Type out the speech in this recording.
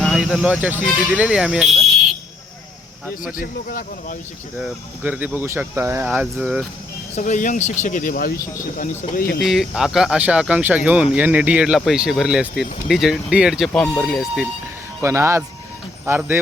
इथं लॉच्या CET दिलेली आहे आम्ही एकदा. आतमध्ये लोक दाखवा ना, भावी शिक्षक. इथं गर्दी बघू शकताय आज. सगळे यंग शिक्षक येते, भावी शिक्षक आणि सगळे young. किती अशा आकांक्षा घेऊन यांनी डीएडला पैसे भरले असतील, डीएडचे फॉर्म भरले असतील, पण आज अर्धे.